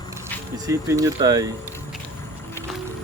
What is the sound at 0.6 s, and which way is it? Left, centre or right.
Speech, centre.